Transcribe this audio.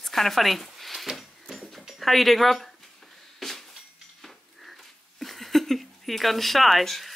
It's kind of funny. How are you doing, Rob? You gone shy?